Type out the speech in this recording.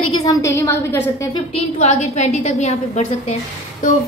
तरीके से हम टेलीमार्क भी कर सकते हैं, 15 टू आगे 20 तक भी यहाँ पे बढ़ सकते हैं। तो।